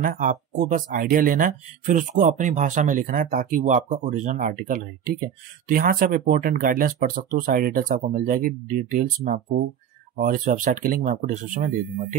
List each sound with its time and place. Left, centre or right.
0.0 s speech: right